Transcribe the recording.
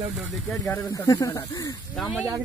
Duplicate घर में सब्जी बनाते। का मजाक।